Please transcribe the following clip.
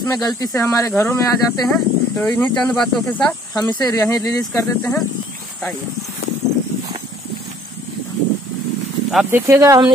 इसमें गलती से हमारे घरों में आ जाते हैं। तो इन्हीं चंद बातों के साथ हम इसे यहीं रिलीज कर देते हैं। आइए आप देखिएगा, हम।